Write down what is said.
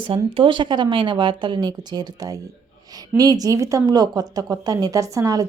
సంతోషకరమైన వార్తలు నీకు చేరుతాయి. నీ జీవితంలో కొత్త కొత్త నిదర్శనాలు.